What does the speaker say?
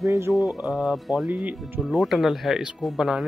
में जो पॉली जो लो टनल है इसको बनाने।